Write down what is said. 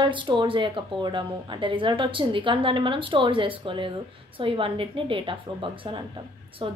Store చేయకపోవడము, అంటే result వచ్చింది కానీ దాన్ని మనం స్టోర్ చేసుకోలేదు. సో ఇవన్నిటిని data flow bugs అని అంటాం. సో.